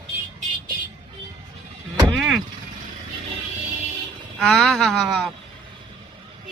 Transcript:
আহা হা হা।